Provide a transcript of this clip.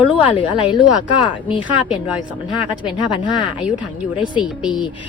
รั่วหรืออะไรรั่วก็มีค่าเปลี่ยนวาล์วอีก2,500ก็จะเป็น 5,500 อายุถังอยู่ได้ 4 ปี